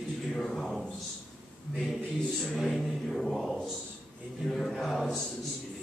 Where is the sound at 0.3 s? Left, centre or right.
Centre.